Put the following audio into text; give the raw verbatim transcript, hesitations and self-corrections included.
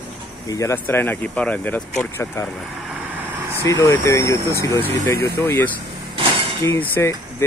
Y ya las traen aquí para venderlas por chatarra. Siloé T V en YouTube, Siloé T V en YouTube, y es quince de